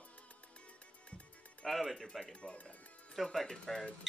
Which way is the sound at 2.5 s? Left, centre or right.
Left.